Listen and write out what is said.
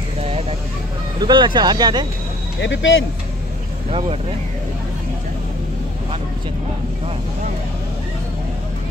रुकल अच्छा हट जा दे। ए बिपिन बाबू हट रे। पीछे।